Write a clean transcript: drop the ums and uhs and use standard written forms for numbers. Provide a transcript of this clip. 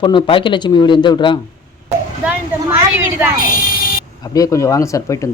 பொண்ணு பாக்கியலட்சுமி வீடு எந்த வீடுறா? இந்த மாடி வீடு தான். அப்படியே கொஞ்சம் வாங்க சார், போயிட்டு.